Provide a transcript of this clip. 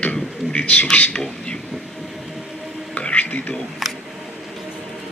Улицу вспомним, каждый дом.